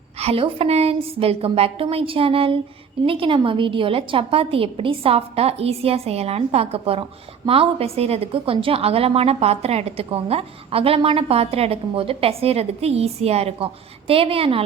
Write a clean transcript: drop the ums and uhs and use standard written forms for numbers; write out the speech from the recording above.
Hello friends, welcome back to my channel. இன்றைக்கி நம்ம வீடியோவில் சப்பாத்தி எப்படி சாஃப்டாக ஈஸியாக செய்யலான்னு பார்க்க போகிறோம். மாவு பிசைகிறதுக்கு கொஞ்சம் அகலமான பாத்திரம் எடுத்துக்கோங்க. அகலமான பாத்திரம் எடுக்கும்போது பிசைகிறதுக்கு ஈஸியாக இருக்கும். தேவையான